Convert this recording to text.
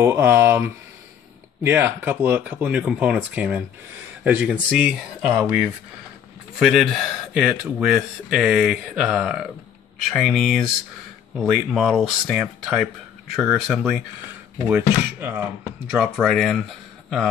Yeah, a couple of new components came in. As you can see, we've fitted it with a Chinese late model stamp type trigger assembly, which dropped right in.